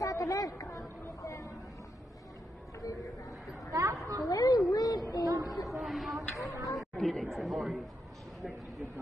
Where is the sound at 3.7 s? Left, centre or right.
Right.